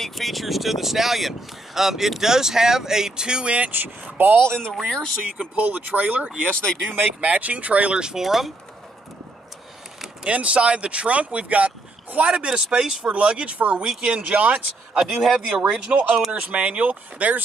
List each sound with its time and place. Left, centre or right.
0.0 s speech: centre; by 4.5 s right
4.5 s speech: centre
5.6 s speech: right
6.5 s speech: centre
6.8 s speech: centre
10.2 s speech: right
12.3 s speech: centre
15.0 s speech: centre
16.3 s speech: right